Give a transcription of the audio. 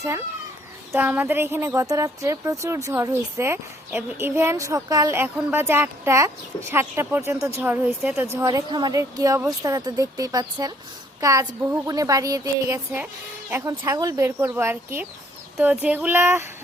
তো আমাদের এখানে গত রাত্রে প্রচুর ঝড় হয়েছে, ইভেন সকাল এখন বাজে 8টা, 7টা পর্যন্ত ঝড় হয়েছে। তো ঝড়ে খামারের কি অবস্থা তা তো দেখতেই পাচ্ছেন, কাজ বহুগুণে বাড়িয়ে দিয়ে গেছে। এখন ছাগল বের করব আর কি। তো যেগুলা